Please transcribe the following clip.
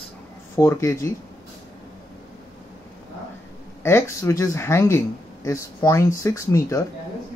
4 kg. X, which is hanging, is 0.6 meter.